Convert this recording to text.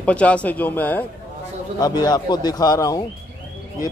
50 है जो मैं अभी आपको दिखा रहा हूँ। ये।